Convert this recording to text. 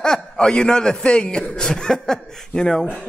Oh, you know the thing. You know.